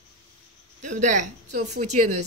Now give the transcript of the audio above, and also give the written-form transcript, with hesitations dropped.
对不对？做复健的。